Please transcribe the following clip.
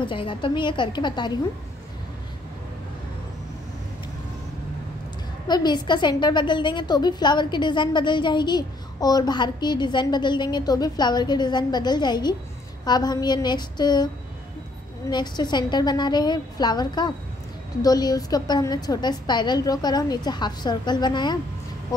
हो जाएगा। तो मैं ये करके बता रही हूँ। भाई बीच का सेंटर बदल देंगे तो भी फ्लावर की डिज़ाइन बदल जाएगी और बाहर की डिज़ाइन बदल देंगे तो भी फ्लावर की डिज़ाइन बदल जाएगी। अब हम ये नेक्स्ट सेंटर बना रहे हैं फ्लावर का। तो दो लीव्स के ऊपर हमने छोटा स्पाइरल ड्रॉ करा और नीचे हाफ सर्कल बनाया।